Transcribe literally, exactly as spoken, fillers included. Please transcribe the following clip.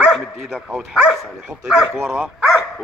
تمد إيدك أو تحسس عليه، حط ايديك ورا.